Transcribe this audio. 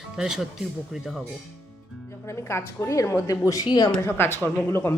তাহলে সত্যি উপকৃত হব। যখন আমি কাজ করি এর মধ্যে বসিয়ে আমরা সব কাজকর্মগুলো।